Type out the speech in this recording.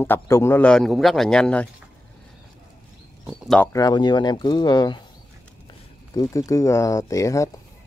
Tập trung nó lên cũng rất là nhanh thôi. Đọt ra bao nhiêu anh em cứ tỉa hết.